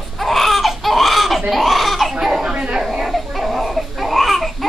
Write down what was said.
Have you ever been up here before the hospital?